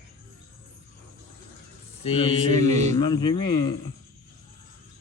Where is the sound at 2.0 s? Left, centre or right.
Centre.